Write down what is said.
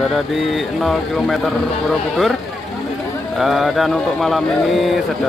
Berada di 0 km Borobudur. Dan untuk malam ini sedang